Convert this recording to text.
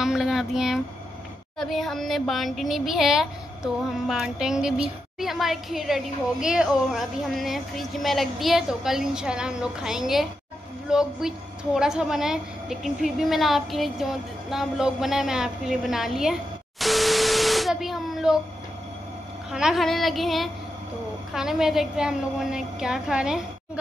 आम लगा दिए हैं। अभी हमने बांटनी भी है तो हम बांटेंगे भी। अभी हमारी खीर रेडी हो गई और अभी हमने फ्रिज में रख दी है, तो कल इंशाल्लाह हम लोग खाएंगे। ब्लॉग भी थोड़ा सा बना है, लेकिन फिर भी मैंने आपके लिए जो जितना ब्लॉग बना है मैं आपके लिए बना लिया। अभी हम लोग खाना खाने लगे हैं, तो खाने में देखते हैं हम लोगों ने क्या खा रहे हैं।